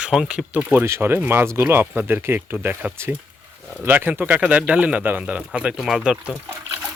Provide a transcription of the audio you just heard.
সংক্ষিপ্ত পরিসরে মাছগুলো আপনাদেরকে একটু দেখাচ্ছি। রাখেন তো কাকা, ঢালেন না, দাঁড়ান দাঁড়ান, হাতে একটু মাছ ধরতো।